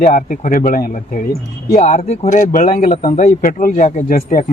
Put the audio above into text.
ಆರ್ಥಿಕ ಹೊರೆ ಬೀಳಂಗಿಲ್ಲ ಅಂತ ಹೇಳಿ. ಈ ಆರ್ಥಿಕ ಹೊರೆ ಬೀಳಂಗಿಲ್ಲ ತಂದ ಈ ಪೆಟ್ರೋಲ್ ಜಾಸ್ತಿ ಯಾಕೆ?